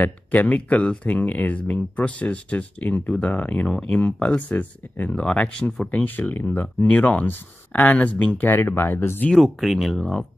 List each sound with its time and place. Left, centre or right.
0.0 s speech: left
8.5 s speech: left
9.3 s speech: centre